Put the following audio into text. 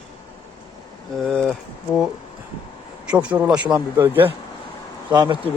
Bu çok zor ulaşılan bir bölge. Zahmetli bir